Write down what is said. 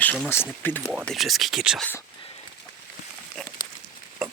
Що нас не підводить вже скільки часу.